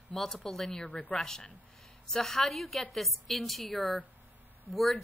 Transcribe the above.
Multiple linear regression. So how do you get this into your Word